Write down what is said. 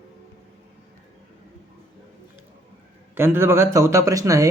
त्यानंतर बघा चौथा प्रश्न आहे.